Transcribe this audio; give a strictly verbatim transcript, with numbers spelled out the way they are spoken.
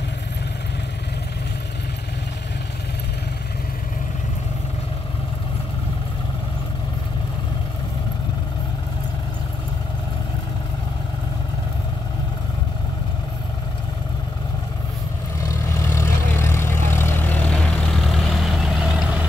(no speech)